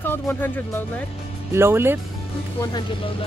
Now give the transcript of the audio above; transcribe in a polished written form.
Called 100 Low Lead. Low Lip? 100 Low Lead.